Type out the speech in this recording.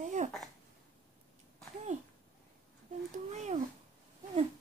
Tayo. Ay, huwag tumayo.